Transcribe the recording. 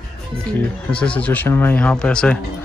देखिए ऐसे सिचुएशन में यहाँ पे ऐसे।